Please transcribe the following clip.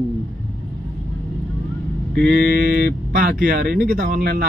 Di pagi hari ini kita online.